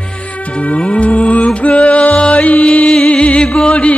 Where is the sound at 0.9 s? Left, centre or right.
Left.